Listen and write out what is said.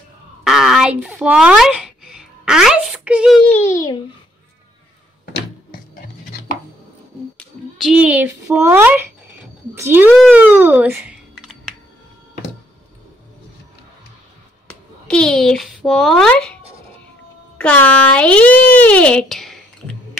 I for ice cream. J for juice. K for kite.